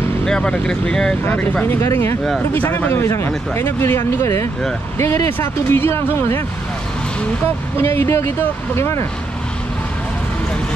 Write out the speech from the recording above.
Ini apa nih crispy-nya garing, Pak? Crispy-nya garing ya. Ya, terus pisangnya bagaimana pisangnya? Manis, Pak. Kayaknya pilihan juga deh. Ya. Dia jadi satu biji langsung Mas ya. Kok punya ide gitu bagaimana?